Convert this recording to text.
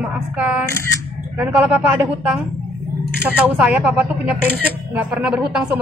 Maafkan. Dan kalau Papa ada hutang, setahu saya Papa tuh punya prinsip nggak pernah berhutang seumur.